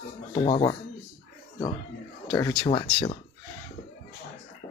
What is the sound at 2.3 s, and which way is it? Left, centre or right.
Speech, centre.